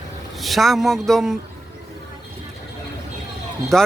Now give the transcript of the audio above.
Shah Makhdum.